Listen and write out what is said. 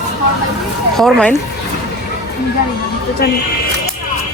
হরমাইল। জানি না, তো জানি।